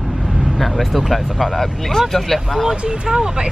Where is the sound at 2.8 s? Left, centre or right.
Right.